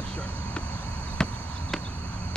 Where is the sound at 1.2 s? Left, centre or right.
Centre.